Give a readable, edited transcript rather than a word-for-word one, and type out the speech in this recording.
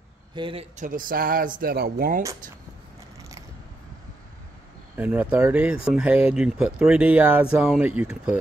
Hit it to the size that I want. And right there it is. Head, you can put 3D eyes on it. You can put